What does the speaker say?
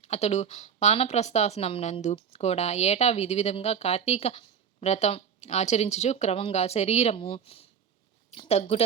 అతడు వానప్రస్థాశ్రమమునందు కూడా ఏటా విధివిధంగా కార్తీక వ్రతం ఆచరించుచు క్రమంగా శరీరము తగ్గుట.